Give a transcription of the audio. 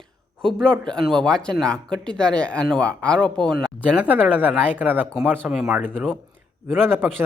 ಹುಬ್ಲೋಟ್ ಅನ್ನುವ ವಾಚನ್ನು ಕಟ್ಟಿದ್ದಾರೆ ಅನ್ನುವ ಆರೋಪವನ್ನು ಜನತಾದಳದ ನಾಯಕರಾದ ಕುಮಾರಸ್ವಾಮಿ ಮಾಡಿದರು. ವಿರೋಧ ಪಕ್ಷದ.